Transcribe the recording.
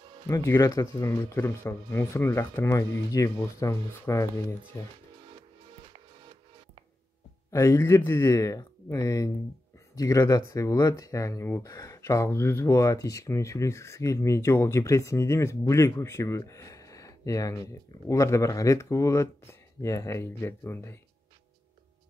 Ну, деградацияның бір түрі, мысалы, мусорын лақтырмайды үйде бостан босқа деген сияқты. Әйелдерде де деградация болады, яғни ол жалғыз өзі болады, ешкіммен сөйлескісі келмейді. Жоқ, ол депрессия неде емес, бөлек вообще, яғни оларда бірақ редко болады, иә, әйелдерде ондай.